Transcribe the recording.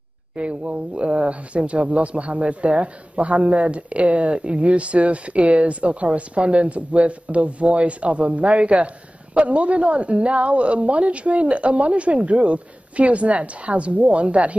Okay, well, seem to have lost Mohammed there. Mohammed Yusuf is a correspondent with the Voice of America. But moving on now, a monitoring group, FEWSNET, has warned that